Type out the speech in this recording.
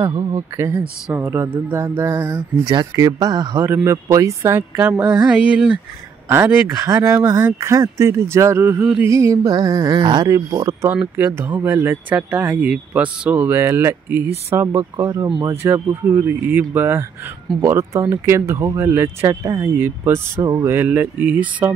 होखे सरद दादा। जाके बाहर में पैसा कमाइल अरे घरवा खातिर जरूरी बा। अरे बर्तन के धोवेल चटाई पसोवेल ई सब कर मजबूरी बा। बर्तन के धोवेल चटाई पसोवेल ई सब।